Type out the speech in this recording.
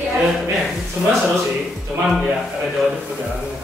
Ya, tapi ya, sebenarnya seru sih. Cuman ya ada jauh aja perjalanan.